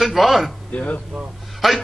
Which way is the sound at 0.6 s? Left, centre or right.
Left.